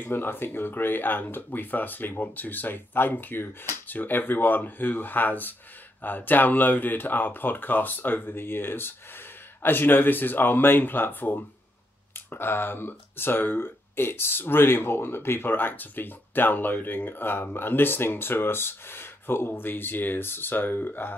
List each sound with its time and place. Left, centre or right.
0.0 s speech: left